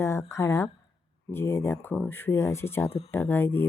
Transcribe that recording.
খারাপ যে দেখো শুয়ে আছে চাদরটা গায়ে দিয়ে।